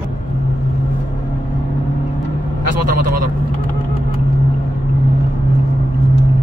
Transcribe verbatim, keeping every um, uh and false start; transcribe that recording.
As motor, motor, motor.